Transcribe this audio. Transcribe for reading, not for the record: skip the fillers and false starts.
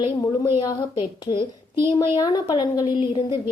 முழுமையாக பெற்று தீமையான பலன்களில் இருந்து.